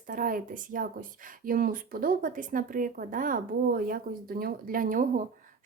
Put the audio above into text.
Стараєтесь якось йому сподобатись, наприклад, да, або якось для нього.